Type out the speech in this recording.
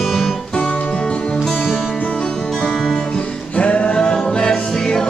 Helplessly.